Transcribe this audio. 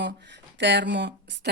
Термо.